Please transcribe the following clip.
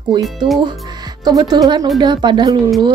Aku itu kebetulan udah pada lulus.